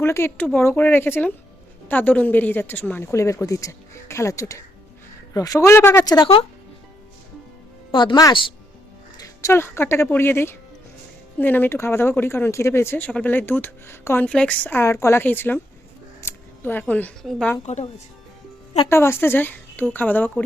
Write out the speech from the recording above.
ওগুলোকে একটু বড় করে রেখেছিলাম, তার দরুন বেরিয়ে যাচ্ছে, মানে খুলে বের করে দিচ্ছে খেলার চোটে। রসগোল্লা পাকাচ্ছে দেখো, বদমাস। চলো কাঠটাকে পরিয়ে দিই, দেন আমি একটু খাওয়া দাওয়া করি, কারণ খিদে পেয়েছে। সকালবেলায় দুধ, কর্নফ্লেক্স আর কলা খেয়েছিলাম। তো এখন বা কটা বাজে, 1টা বাজতে যায়, তো খাওয়া দাওয়া করি।